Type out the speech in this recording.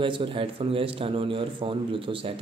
Guys, your headphone guys, turn on your phone Bluetooth setting.